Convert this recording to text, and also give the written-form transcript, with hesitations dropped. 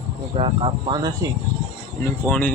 કે આ કાપવાના છે અને પાણી.